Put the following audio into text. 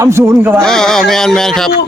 30 ก็ว่า เออ แม่น แม่นครับ